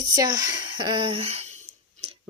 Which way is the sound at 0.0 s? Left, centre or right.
Centre.